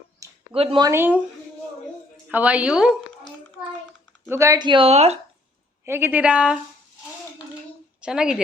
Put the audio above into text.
Good morning, how are you? Look at here. ಹೇಗಿದ್ದೀರಾ? ಚೆನ್ನಾಗಿದ್ದೀರಾ?